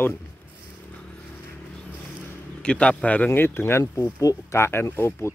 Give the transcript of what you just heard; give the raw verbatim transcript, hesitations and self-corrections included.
Kita barengi dengan pupuk K N O putih.